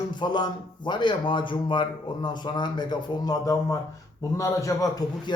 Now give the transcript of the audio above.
Falan var ya, macun var, ondan sonra megafonlu adam var. Bunlar acaba topuk